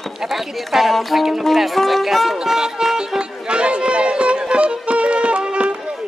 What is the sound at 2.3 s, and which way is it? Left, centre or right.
Music, centre.